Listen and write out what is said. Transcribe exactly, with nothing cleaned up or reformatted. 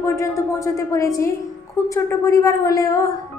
পর্যন্ত পৌঁছাতে পেরেছি। খুব ছোট্ট পরিবার হলেও।